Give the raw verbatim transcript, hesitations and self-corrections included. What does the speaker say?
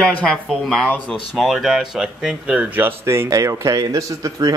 Guys have full mouths, those smaller guys, so I think they're adjusting a-okay. And this is the three